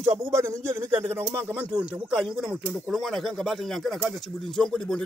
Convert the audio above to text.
Abuku bana minjele mikanda kana kumanga mantonta kukanyi nguna mutondo kolongwana kanga bata nyanka na kanza chibudi nzongo dibonde.